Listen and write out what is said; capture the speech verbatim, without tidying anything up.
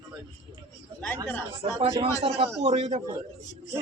पाठीमागं सारखा पोरं येऊ द्या पुढं.